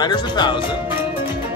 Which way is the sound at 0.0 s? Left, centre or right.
Centre.